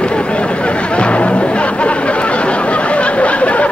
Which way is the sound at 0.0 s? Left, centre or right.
Left.